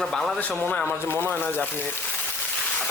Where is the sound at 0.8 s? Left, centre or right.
Right.